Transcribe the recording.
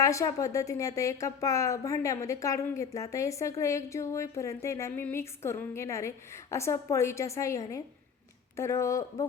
अशा पद्धतीने आता एका भांड्यामध्ये काढून घेतलं. आता हे सगळं एकजीव होईपर्यंत आहे ना मी मिक्स करून घेणार आहे असं पळीच्या साह्याने. तर बघू.